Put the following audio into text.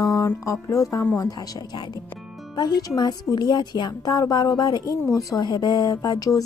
آپلود و منتشر کردیم و هیچ مسئولیتی هم در برابر این مصاحبه و.